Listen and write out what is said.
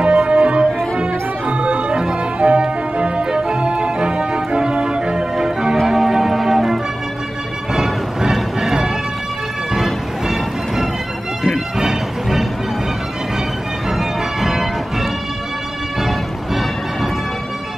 (no speech)